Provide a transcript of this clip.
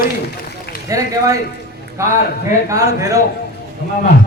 જેને કહેવાય કાળ ભૈરવ.